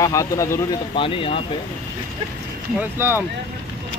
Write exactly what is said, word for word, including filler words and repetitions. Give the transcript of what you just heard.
हाथ धोना जरूरी है, तो पानी यहाँ पे। इस्लाम।